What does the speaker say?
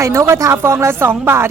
ข่นกกระทาฟองละ 2 บาท